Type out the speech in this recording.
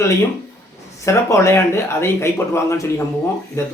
சிறப்பாக விளையாண்டு அதையும் கைப்பற்றுவாங்கன்னு சொல்லி நம்புவோம். இதை.